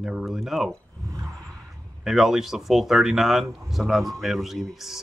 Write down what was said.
Never really know. Maybe I'll leech the full 39. Sometimes maybe it'll just give me